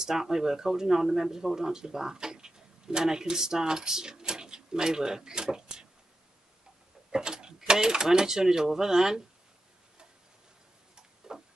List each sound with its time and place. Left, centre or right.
0.0 s speech: centre
7.1 s speech: centre
11.0 s tick-tock: centre